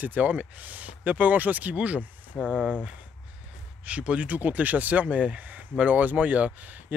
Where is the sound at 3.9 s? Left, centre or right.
Right.